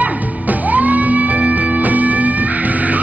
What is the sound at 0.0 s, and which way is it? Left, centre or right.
Music, right.